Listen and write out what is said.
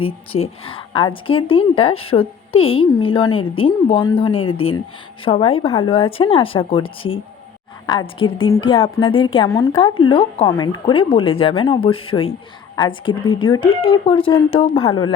দিচ্ছে। আজকের দিনটা সত্যিই মিলনের দিন, বন্ধনের দিন। সবাই ভালো আছেন আশা করছি। আজকের দিনটি আপনাদের কেমন কাটলো কমেন্ট করে বলে যাবেন অবশ্যই। আজকের ভিডিওটি এই পর্যন্ত। ভালো।